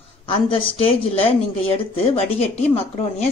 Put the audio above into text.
அந்த ஸ்டேஜில் நீங்கள் எடுத்து வடிகட்டி மக்ரோனியை